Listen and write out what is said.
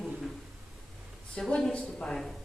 Сьогодні вступають.